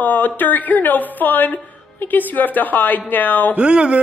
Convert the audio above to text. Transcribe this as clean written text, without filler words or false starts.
Oh, Dirt, you're no fun. I guess you have to hide now.